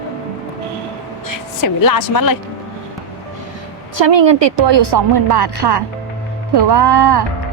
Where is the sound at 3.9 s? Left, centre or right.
Right.